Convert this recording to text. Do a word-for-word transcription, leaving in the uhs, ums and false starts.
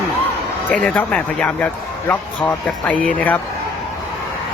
เจเดนท็อปแมนพยายามจะล็อกคอจะตีนะครับ